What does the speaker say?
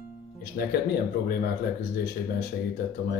És neked milyen problémák leküzdésében segített a